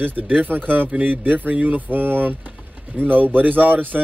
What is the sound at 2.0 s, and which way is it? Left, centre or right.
Speech, right.